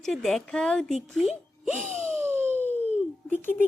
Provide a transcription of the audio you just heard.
দেখাও দেখি দেখি।